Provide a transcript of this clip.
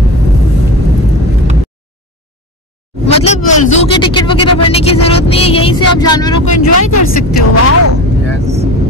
मतलब जू के टिकट वगैरह भरने की जरूरत नहीं है, यहीं से आप जानवरों को एंजॉय कर सकते हो। वाह। Yes.